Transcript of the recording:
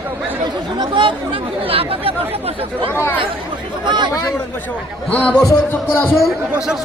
হ্যাঁ বসুন, চুপ করে আসুন।